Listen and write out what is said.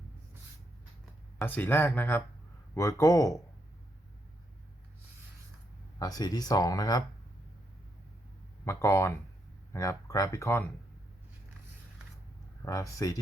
ราศีแรกนะครับ Virgo ราศีที่2นะครับ มกร นะครับ Capricorn ราศีที่